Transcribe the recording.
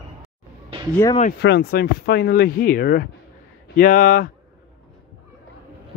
Yeah, my friends, I'm finally here. Yeah.